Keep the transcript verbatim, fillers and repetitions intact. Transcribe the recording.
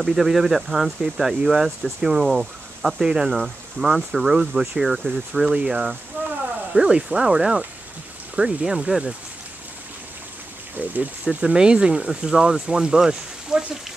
w w w dot pondscape dot u s. Just doing a little update on the monster rose bush here because it's really, uh, really flowered out pretty damn good. It's, it, it's, it's amazing. This is all just one bush. What's the